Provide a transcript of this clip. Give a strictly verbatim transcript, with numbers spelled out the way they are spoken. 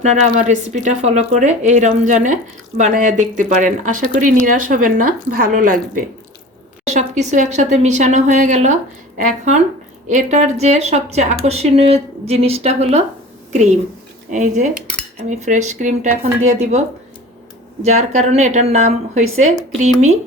আপনারা আমার রেসিপিটা ফলো করে এই রমজানে বানায়া দেখতে পারেন। আশা করি নিরাশ হবেন না, ভালো লাগবে। সব কিছু একসাথে মিশানো হয়ে গেল। এখন এটার যে সবচেয়ে আকর্ষণীয় জিনিসটা হলো ক্রিম। এই যে আমি ফ্রেশ ক্রিমটা এখন দিয়ে দিব, যার কারণে এটার নাম হয়েছে ক্রিমি।